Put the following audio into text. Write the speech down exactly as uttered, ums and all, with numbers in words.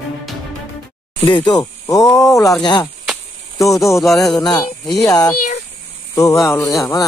Di tuh. Oh, ularnya. Tuh, tuh ularnya tuh, nak. Iya. Tuh, nah, ularnya mana?